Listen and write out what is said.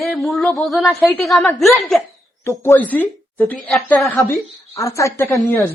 মূল্য বোঝো না, সেই টাকা আমাকে দিলেন কে? তো কইছি যে তুই 1 টাকা খাবি আর 4 টাকা নিয়ে আসবি।